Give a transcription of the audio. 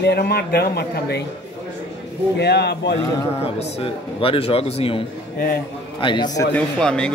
Ele era uma dama também. Que é a bolinha. Ah, você... Vários jogos em um. É. Aí você tem o Flamengo.